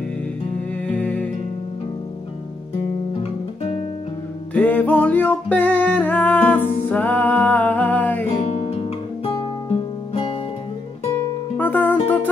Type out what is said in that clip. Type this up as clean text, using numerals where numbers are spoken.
Te voglio bene assai, ma tanto.